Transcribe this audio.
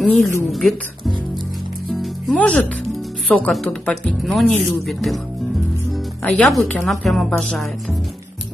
Не любит. Может сок оттуда попить, но не любит их. А яблоки она прям обожает.